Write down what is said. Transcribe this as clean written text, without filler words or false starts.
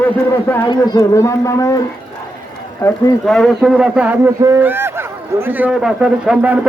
বছরের বাচ্চা হারিয়েছে, লোমান নামের একটি 6 বছরের বাচ্চা হারিয়েছে। যদি কেউ বাচ্চাটির সন্ধান।